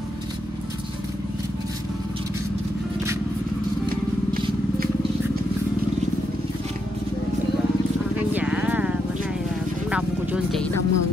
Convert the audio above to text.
Khán giả bữa nay cũng đông của chú anh chị, đông hơn.